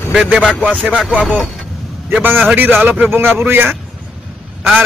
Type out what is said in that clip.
ᱫᱮᱵᱟ ᱠᱚᱣᱟ, ᱥᱮᱵᱟ ᱠᱚᱣᱟ ᱵᱚ, ᱡᱮ ᱵᱟᱝᱟ ᱦᱟᱺᱰᱤ ᱫᱚ ᱟᱞᱚᱯᱮ ᱵᱚᱸᱜᱟ ᱵᱩᱨᱩᱭᱟ᱾ ᱟᱨ